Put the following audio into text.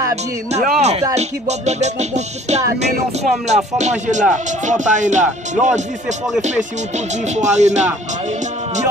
Byen, nan freestyle ki bò blòdè pran bon sou. Men non fanm la, fò manje la, fò taye la. Lè w di se fò reflechi ou tou di fò arena. Yo.